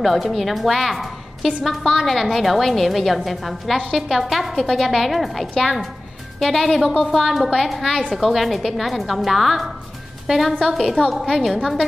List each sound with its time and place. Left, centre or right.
0.0 s a woman's voice: centre